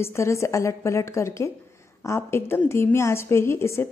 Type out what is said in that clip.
इस तरह से अलट पलट करके आप एकदम धीमी आंच पे ही इसे